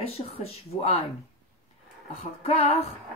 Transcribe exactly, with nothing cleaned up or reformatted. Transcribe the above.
במשך שבועיים. אחר כך.